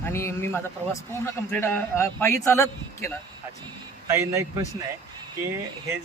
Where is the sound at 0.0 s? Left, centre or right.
Centre.